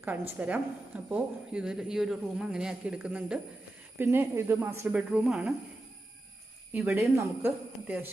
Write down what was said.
കാണിച്ചു തരാം. അപ്പോൾ ഇത് ഈ ഒരു റൂം അങ്ങനെയാക്കി എടുക്കുന്നുണ്ട്. പിന്നെ ഇത് മാസ്റ്റർ ബെഡ്റൂമാണ്. ഇവിടെയും നമുക്ക് അത്യാവശ്യം.